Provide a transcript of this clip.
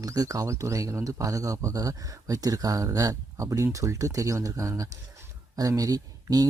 காவல்துறைகள் வந்து பாதுகாப்பாக வைத்திருக்கார்கள் அப்படின்னு சொல்லிட்டு தெரிய வந்திருக்காங்க. அதேமாரி நீங்கள்.